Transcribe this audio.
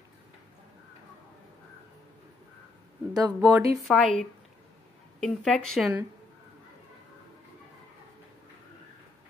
The body fight infection.